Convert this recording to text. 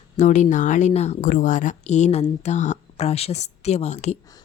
ನೋಡಿ, ನಾಳಿನ ಗುರುವಾರ ಏನಂತ ಪ್ರಾಶಸ್ತ್ಯವಾಗಿ.